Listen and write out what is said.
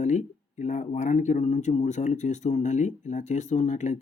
ఇలా వారానికి 2 నుంచి 3 సార్లు చేస్తూ ఉండాలి. ఇలా చేస్తూ ఉన్నట్లయితే.